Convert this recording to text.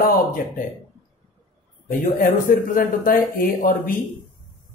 Object है भाई, जो एरो से रिप्रेजेंट होता है ए और बी।